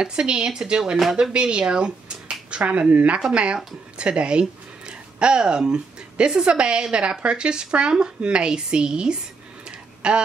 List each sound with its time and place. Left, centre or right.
0.0 s speech: right
3.2 s speech: right
9.7 s a sound: right